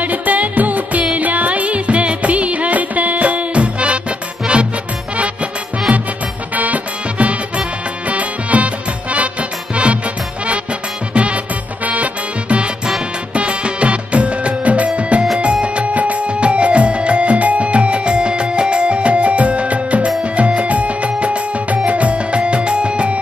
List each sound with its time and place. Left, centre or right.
0.0 s music: right
5.1 s music: right
6.5 s music: right
11.1 s music: right